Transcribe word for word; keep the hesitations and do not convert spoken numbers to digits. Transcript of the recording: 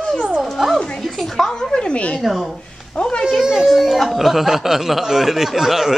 Oh, you can crawl over to me. I know. Oh my goodness. Not really, not really.